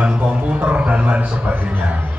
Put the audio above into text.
Komputer dan lain sebagainya.